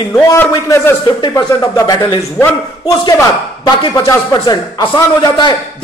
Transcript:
Know our weaknesses, 50% of the battle is won. उसके बाद बाकी 50% आसान हो जाता है।